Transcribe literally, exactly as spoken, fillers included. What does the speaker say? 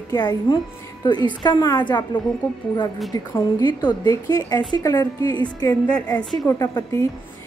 के आई हूँ। तो इसका मैं आज आप लोगों को पूरा व्यू दिखाऊंगी। तो देखिए ऐसी कलर की इसके अंदर ऐसी गोटापत्ती।